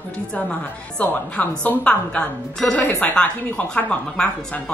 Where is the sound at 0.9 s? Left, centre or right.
Left.